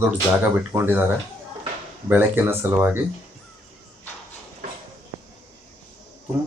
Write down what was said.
ದೊಡ್ಡ ಜಾಗ ಬಿಟ್ಕೊಂಡಿದ್ದಾರೆ ಬೆಳಕಿನ ಸಲುವಾಗಿ. ತುಂಬ.